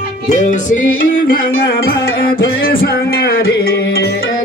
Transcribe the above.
Deusi म्राङ्बा थोइ साङरी।